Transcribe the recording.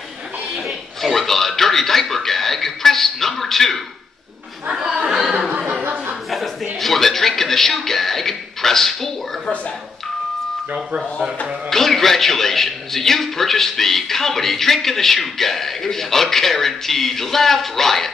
For the dirty diaper gag, press number 2. That's a sting. For the drink in the shoe gag, press 4. Press that. Don't press that. Congratulations, you've purchased the comedy drink in the shoe gag, a guaranteed laugh riot.